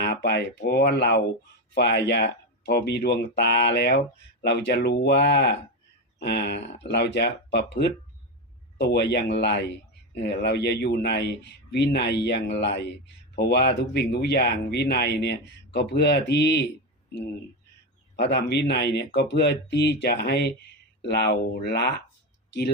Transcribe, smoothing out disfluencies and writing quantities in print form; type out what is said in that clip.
ไป เพราะว่าเราฝ่ายจะพอมีดวงตาแล้ว เราจะรู้ว่า เราจะประพฤติ ตัวอย่างไร เราจะอยู่ในวินัยอย่างไร เพราะว่าทุกสิ่งทุกอย่างวินัยเนี่ยก็เพื่อที่ พระธรรมวินัยเนี่ยก็เพื่อที่จะให้ เราละกิ